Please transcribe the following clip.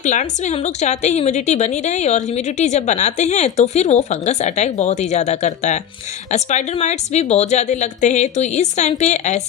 Plants में हम लोग चाहते हैं ह्यूमिडिटी बनी रहे और ह्यूमिडिटी जब बनाते हैं तो फिर वो फंगस अटैक बहुत ही ज़्यादा करता है। स्पाइडर माइट्स भी बहुत ज़्यादा लगते हैं। तो इस टाइम पे ऐसे